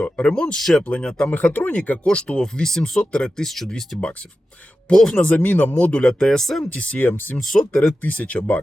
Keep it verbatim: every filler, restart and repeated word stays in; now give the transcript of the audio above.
Ремонт зчеплення та мехатроніка коштував вісімсот-тисяча двісті баксів. Повна заміна модуля T S M T C M сімсот-тисяча баксів.